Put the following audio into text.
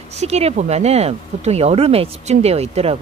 시기를 보면은 보통 여름에 집중되어 있더라고요.